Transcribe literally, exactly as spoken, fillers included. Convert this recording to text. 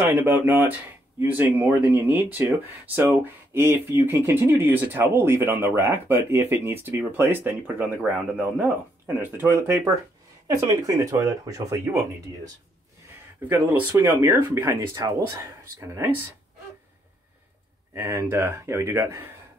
About not using more than you need to. So if you can continue to use a towel, leave it on the rack, but if it needs to be replaced, then you put it on the ground and they'll know. And there's the toilet paper and something to clean the toilet, which hopefully you won't need to use. We've got a little swing out mirror from behind these towels, which is kinda nice. And uh, yeah, we do got